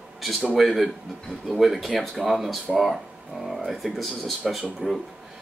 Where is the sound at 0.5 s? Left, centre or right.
Centre.